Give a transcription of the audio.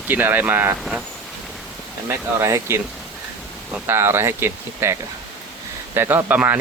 กินอะไรมาฮะ ไอ้แม็กเอาอะไรให้กิน หลวงตาเอาอะไรให้กินที่แตกอะ แต่ก็ประมาณ